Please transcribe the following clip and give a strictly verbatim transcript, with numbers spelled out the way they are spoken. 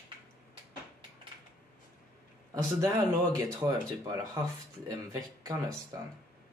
Alltså det här laget har jag typ bara haft en vecka nästan.